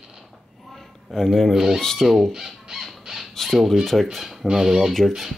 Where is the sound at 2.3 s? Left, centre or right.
Centre.